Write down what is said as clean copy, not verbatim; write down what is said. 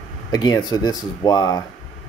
Again, so this is why